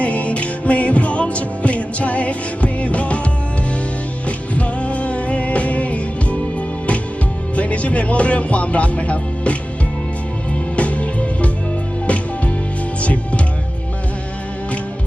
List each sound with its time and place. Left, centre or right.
0.0 s music: left
4.3 s music: left
7.5 s music: left
10.8 s music: left